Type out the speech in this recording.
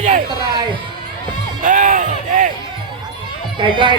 อันตราย ใกล้ๆ